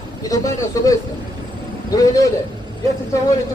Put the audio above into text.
І до мене особисто. Дорогі люди, я це все говорю.